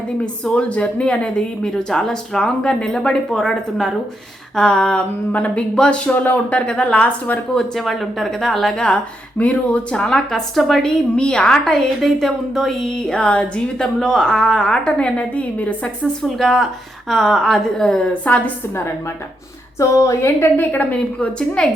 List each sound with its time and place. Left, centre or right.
0.4 s a woman's voice: centre
6.1 s speech: left
7.8 s a woman's voice: centre
16.2 s a woman's voice: centre
19.8 s a woman's voice: left
20.6 s a woman's voice: left